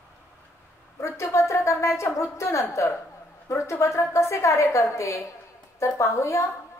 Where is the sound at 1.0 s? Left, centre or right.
Left.